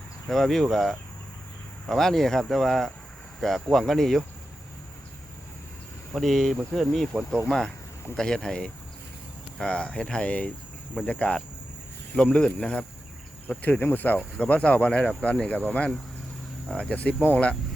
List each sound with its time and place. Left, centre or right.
0.3 s speech: centre
6.1 s speech: centre; by 12.8 s left
13.6 s speech: left
14.3 s speech: left
16.9 s speech: left